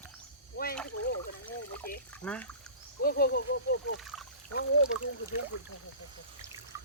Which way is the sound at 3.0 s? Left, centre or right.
Centre.